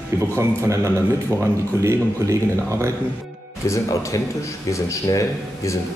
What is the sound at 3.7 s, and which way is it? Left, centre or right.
Speech, left.